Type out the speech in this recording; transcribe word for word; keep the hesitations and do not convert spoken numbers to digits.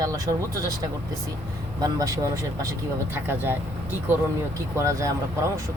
আল্লাহ সর্বোচ্চ চেষ্টা করতেছি বানবাসী মানুষের পাশে কিভাবে থাকা যায়, কি করণীয়, কি করা যায়, আমরা পরামর্শ।